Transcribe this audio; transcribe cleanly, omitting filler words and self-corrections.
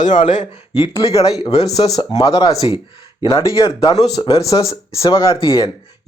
14 இட்லி கடை வெர்சஸ் மதராசி, நடிகர் தனுஷ் வெர்சஸ் சிவகார்த்திகேயன்.